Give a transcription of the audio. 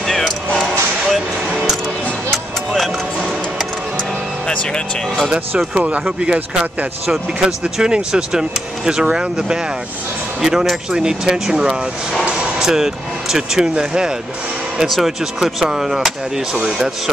Do. Clip, clip. That's your head change. Oh, that's so cool. I hope you guys caught that. So because the tuning system is around the back, you don't actually need tension rods to tune the head. And so it just clips on and off that easily. That's so